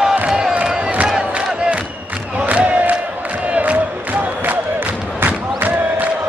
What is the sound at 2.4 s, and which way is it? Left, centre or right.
Crowd, right.